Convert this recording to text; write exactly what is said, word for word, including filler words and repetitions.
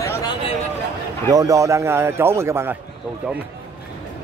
Ronaldo đang trốn rồi các bạn ơi, tôi trốn.